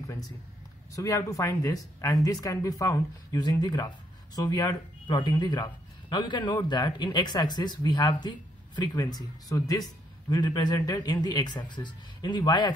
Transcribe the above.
Frequency. So we have to find this, and this can be found using the graph. So we are plotting the graph. Now you can note that in x-axis we have the frequency. So this will represented in the x-axis. In the y-axis